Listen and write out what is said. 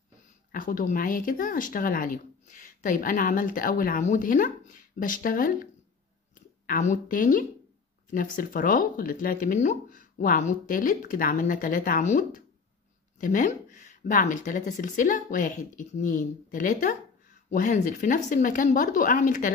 هاخدهم معايا كده هشتغل عليهم. طيب أنا عملت أول عمود هنا، بشتغل عمود تاني في نفس الفراغ اللي طلعت منه، وعمود تالت، كده عملنا 3 عمود. تمام. بعمل 3 سلسلة، 1 2 3، وهنزل في نفس المكان برضو اعمل.